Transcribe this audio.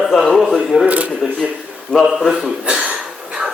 Загрози і ризики такі в нас присутні.